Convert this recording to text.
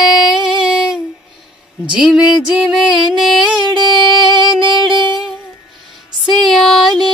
जिवें जिवें नेड़े नेड़े सियाल।